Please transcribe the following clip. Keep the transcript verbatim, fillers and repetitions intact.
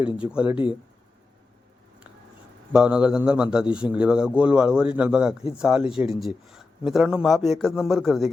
शेळींची quality आहे. भावनगर जंगल म्हणतात ही शिंगडी बघा, गोलवाळ ओरिजिनल बघा, ही चाल आहे शेळींची. मित्रांनो, माप एकच नंबर खरेदी.